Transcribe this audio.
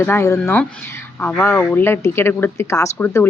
தான் இருந்தோம். அவள் உள்ள டிக்கெட்டை கொடுத்து காசு கொடுத்து.